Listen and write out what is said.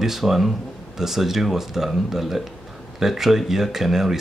This one, the surgery was done, the lateral ear canal.